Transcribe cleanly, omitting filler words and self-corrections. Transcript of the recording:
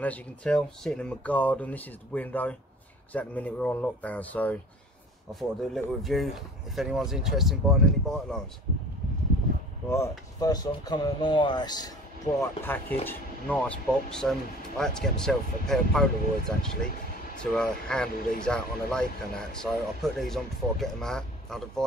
As you can tell, sitting in my garden, this is the window, because at the minute we're on lockdown, so I thought I'd do a little review if anyone's interested in buying any bike alarms. Right, first off, coming in a nice bright package, nice box. I had to get myself a pair of Polaroids actually to handle these out on the lake and that, so I put these on before I get them out. I'd advise